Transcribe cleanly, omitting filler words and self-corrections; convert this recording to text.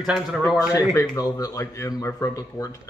Times in a row already. Champagne Velvet, like in my frontal cortex.